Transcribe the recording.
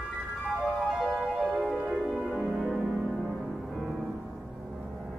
(no speech)